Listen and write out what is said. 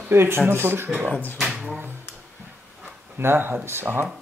Elçindən soruşmuram. Hədis. Nə hədis? Aha.